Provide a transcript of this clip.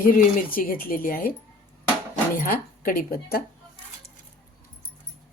हिरवी मिरची घेतलेली आहे आणि हा कढीपत्ता.